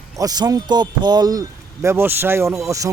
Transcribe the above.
অসংখ্য ফল ব্যবসায়ী।